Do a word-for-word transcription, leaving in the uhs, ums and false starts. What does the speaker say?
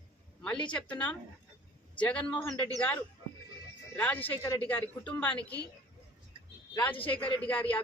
మళ్ళీ చెప్తున్నాం, జగన్మోహన్ రెడ్డి గారు రాజశేఖర రెడ్డి గారి కుటుంబానికి, రాజశేఖర రెడ్డి గారి.